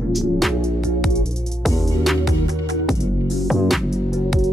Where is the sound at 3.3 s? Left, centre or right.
Centre.